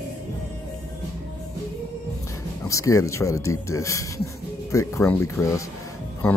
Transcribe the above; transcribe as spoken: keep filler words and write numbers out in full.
I'm scared to try the deep dish. Thick, crumbly crust, Parmesan.